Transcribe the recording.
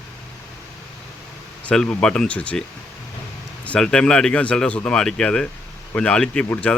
Self button சுவிட்சு சில டைமில் அடிக்கும், சில டைம் சுத்தமாக அடிக்காது. கொஞ்சம் அழுத்தி பிடிச்சா.